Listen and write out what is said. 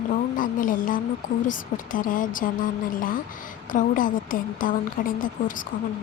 Round ಆದಮೇಲೆ ಎಲ್ಲರನ್ನೂ ಕೂರಿಸ್ಬಿಡ್ತಾರೆ ಜನನೆಲ್ಲ, crowd ಆಗುತ್ತೆ ಅಂತ ಒಂದು ಕಡೆಯಿಂದ ಕೂರಿಸ್ಕೊಂಡ್ಬಂದು.